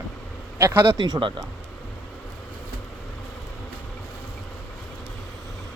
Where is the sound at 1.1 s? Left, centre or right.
Right.